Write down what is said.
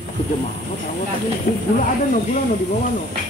Kejam amat awas ini. Gula ada no, gula no di bawah no.